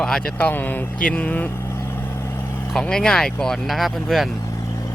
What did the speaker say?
อาจจะต้องกิน ของง่ายๆก่อนนะครับเพื่อนๆ